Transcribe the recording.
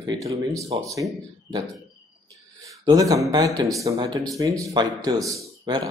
Fatal means causing death. Though the combatants means fighters, were